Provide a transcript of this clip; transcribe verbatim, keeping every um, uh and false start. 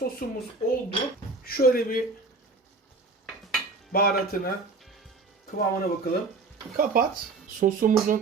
Sosumuz oldu. Şöyle bir baharatına, kıvamına bakalım. Kapat. Sosumuzun.